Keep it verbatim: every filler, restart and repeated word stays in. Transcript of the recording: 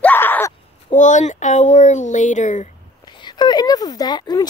Ah! One hour later. Alright, enough of that. Let me